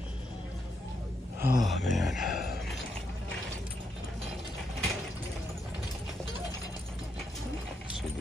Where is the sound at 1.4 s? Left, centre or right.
Centre.